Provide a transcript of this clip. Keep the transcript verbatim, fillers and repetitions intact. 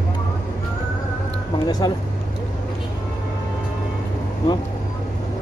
Mang Inasal. No?